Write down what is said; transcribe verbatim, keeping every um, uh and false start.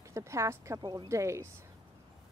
The past couple of days.